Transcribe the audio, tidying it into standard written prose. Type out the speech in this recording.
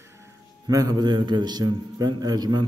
Merhaba değerli kardeşlerim, ben Ercüment.